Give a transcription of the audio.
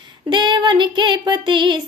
देवन के पति।